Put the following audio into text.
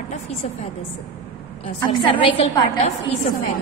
Of esophagus, cervical part of esophagus.